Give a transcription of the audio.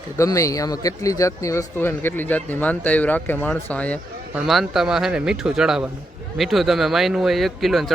કે ગમે ઈ આમાં કેટલી જાતની વસ્તુ હોય ને કેટલી જાતની માનતા એવું રાખે માણસો અહીંયા. પણ માનતામાં છે ને મીઠું ચડાવવાનું. મીઠું તમે માયનું હોય 1 કિલો.